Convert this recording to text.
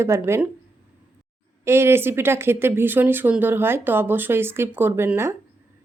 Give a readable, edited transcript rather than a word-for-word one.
পারবেন। এই রেসিপিটা খেতে ভীষণই সুন্দর হয়, তো অবশ্যই স্কিপ করবেন না।